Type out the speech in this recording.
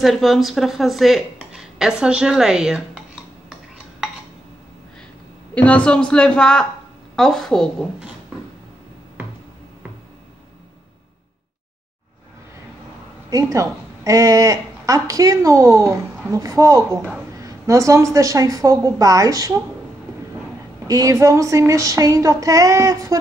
Reservamos para fazer essa geleia. E nós vamos levar ao fogo. Então, aqui no fogo, nós vamos deixar em fogo baixo e vamos ir mexendo até